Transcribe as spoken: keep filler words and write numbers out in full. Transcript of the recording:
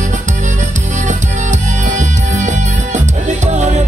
En victoria.